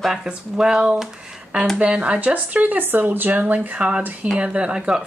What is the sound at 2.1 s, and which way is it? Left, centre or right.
Speech, right.